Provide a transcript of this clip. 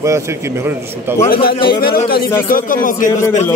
Puede hacer que mejores resultados. Ibero calificó como que los